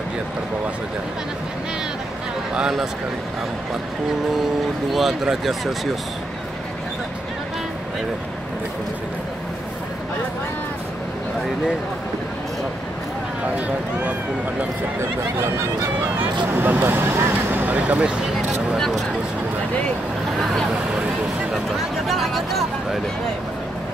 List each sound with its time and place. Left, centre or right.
4.9 s speech: centre
13.6 s speech: centre
16.2 s speech: right
22.0 s speech: centre